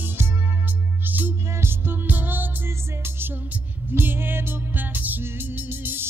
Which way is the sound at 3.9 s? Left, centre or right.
Right.